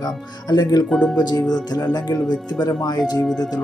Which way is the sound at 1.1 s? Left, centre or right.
Left.